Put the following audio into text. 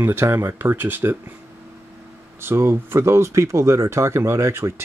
The time I purchased it. So for those people that are talking about actually